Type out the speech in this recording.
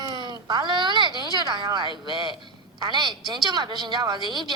ဘာလို့လဲဒင်းချွတ်တောင်ရောက်လာပြီပဲ။ဒါနဲ့ဒင်းချွတ်မှာပျော်ရွှင်ကြပါစေဗျ။